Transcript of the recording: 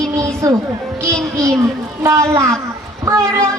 มีสุข กินอิ่ม นอนหลับ เมื่อเรื่อง